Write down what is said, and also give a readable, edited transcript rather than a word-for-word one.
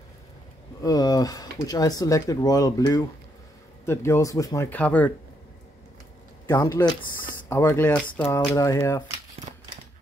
Which I selected royal blue. That goes with my covered gauntlets, hourglass style that I have.